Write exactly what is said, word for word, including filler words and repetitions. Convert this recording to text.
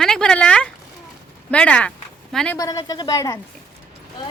ಮನೆಗೆ ಬರಲ್ಲ? ಬೇಡ, ಮನೆಗೆ ಬರಲ್ಲ ಕೇಳಿದ್ರೆ ಬೇಡ ಅಂತ.